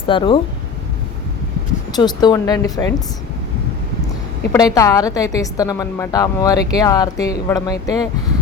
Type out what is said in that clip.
చూస్తూ ఉండండి ఫ్రెండ్స్. ఇప్పుడైతే ఆరతి అయితే ఇస్తున్నాం అనమాట. అమ్మవారికి ఆరతి ఇవ్వడం అయితే.